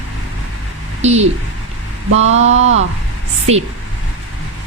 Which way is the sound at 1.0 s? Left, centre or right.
Centre.